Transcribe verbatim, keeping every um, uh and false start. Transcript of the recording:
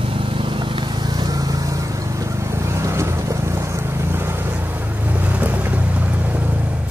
(no speech)